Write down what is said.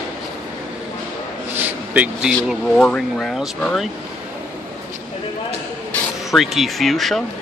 Big Deal Roaring Raspberry. Freaky Fuchsia.